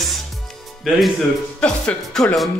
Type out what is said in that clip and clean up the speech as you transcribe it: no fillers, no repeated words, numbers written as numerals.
There is a perfect column.